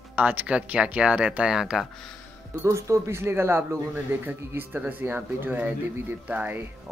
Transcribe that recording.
आज का क्या क्या रहता है यहाँ का। तो दोस्तों पिछले कल आप लोगों ने देखा कि किस तरह से यहाँ पे जो है देवी देवता आए।